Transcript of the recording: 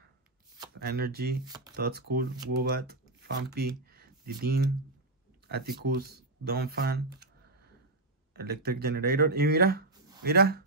Energy, Toedscool, Woobat, Phanpy, Didin, Atticus, Donphan, Electric Generator. Y mira, mira.